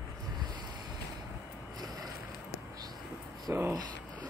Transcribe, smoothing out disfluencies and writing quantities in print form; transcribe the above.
So.